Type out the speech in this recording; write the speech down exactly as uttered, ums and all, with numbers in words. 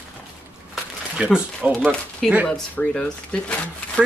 Chips. Oh, look. He loves Fritos. Did